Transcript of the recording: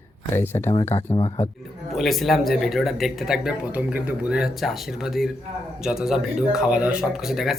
আর এই সাইডে আমার কাকিমা খাচ্ছে। বলেছিলাম যে ভিডিওটা দেখতে থাকবে। প্রথম কিন্তু বোনের হচ্ছে আশীর্বাদের যত যা ভিডিও, খাওয়া দাওয়া সব কিছু দেখা।